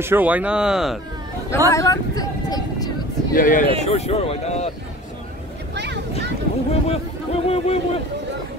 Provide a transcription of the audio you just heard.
Sure, why not? I want to take picture with you. Yeah. Sure, why not? 뭐야, 뭐야, 뭐야, 뭐야, 뭐야, 뭐야.